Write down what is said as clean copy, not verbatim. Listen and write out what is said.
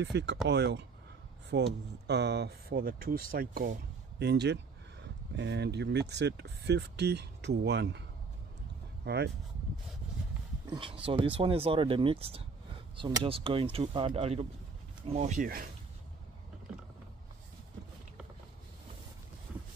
Specific oil for the two cycle engine, and you mix it 50 to 1. All right, so this one is already mixed, so I'm just going to add a little bit more here.